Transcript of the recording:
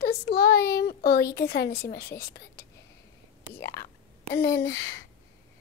The slime. Oh, you can kind of see my face, but yeah. And then.